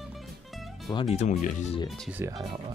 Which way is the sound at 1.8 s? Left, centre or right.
Centre.